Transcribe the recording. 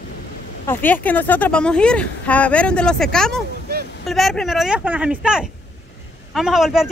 Así es que nosotros vamos a ir a ver dónde lo secamos. Volver primero Dios con las amistades. Vamos a volver.